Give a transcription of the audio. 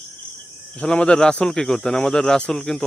আসলে আমাদের রাসূল কি করতেন? আমাদের রাসূল কিন্তু